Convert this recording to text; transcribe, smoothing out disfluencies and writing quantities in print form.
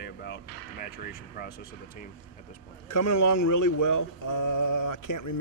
About the maturation process of the team at this point? Coming along really well. I can't remember.